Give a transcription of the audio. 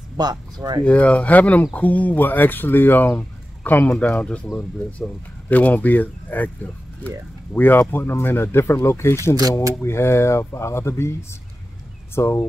box, right? Yeah, having them cool will actually calm them down just a little bit, so they won't be as active. Yeah. We are putting them in a different location than what we have our other bees. So